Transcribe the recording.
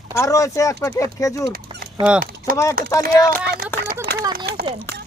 আর রয়েছে এক প্যাকেট খেজুর। হ্যাঁ। সবাই একটা তালিয়া। নতুন নতুন খেলা নিয়ে আসেন।